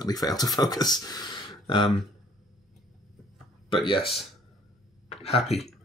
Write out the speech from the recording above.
Fail to focus. But yes, happy.